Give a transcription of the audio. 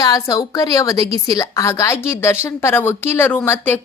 ಆ ಸೌಕರ್ಯ ಒದಗಿಸಿಲ್ಲ. ಹಾಗಾಗಿ ದರ್ಶನ್ ಪರ ವಕೀಲರು ಮತ್ತೆ.